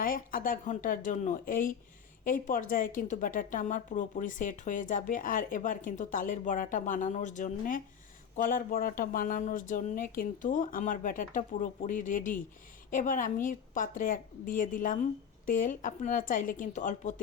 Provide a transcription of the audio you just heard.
প্রায় আধা ঘন্টার জন্য। এই পর্যায়ে কিন্তু ব্যাটারটা আমার পুরোপুরি সেট হয়ে যাবে। আর এবার কিন্তু তালের বড়াটা বানানোর জন্যে, কলার বড়াটা বানানোর জন্যে কিন্তু আমার ব্যাটারটা পুরোপুরি রেডি। এবার আমি পাত্রে দিয়ে দিলাম তেল। আপনারা চাইলে কিন্তু অল্প